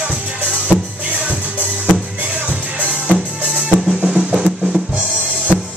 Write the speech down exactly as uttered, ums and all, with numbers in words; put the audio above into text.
(no speech)